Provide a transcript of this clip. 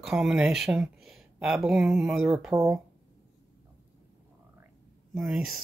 Combination abalone, mother of pearl. Nice.